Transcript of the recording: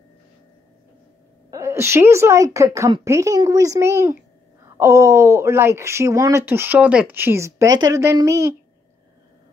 She's like competing with me, or like she wanted to show that she's better than me.